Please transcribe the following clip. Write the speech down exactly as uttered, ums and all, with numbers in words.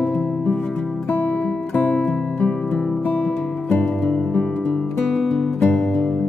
(no speech)